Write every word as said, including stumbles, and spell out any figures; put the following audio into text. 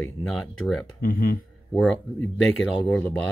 Not drip. Mm-hmm. Where you make it all go to the bottom.